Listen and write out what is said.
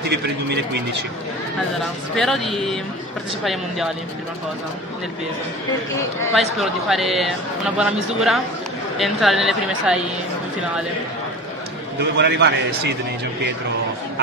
Per il 2015? Allora, spero di partecipare ai mondiali, prima cosa, nel peso. Poi spero di fare una buona misura e entrare nelle prime 6 in finale. Dove vuole arrivare Sydney, Giampietro?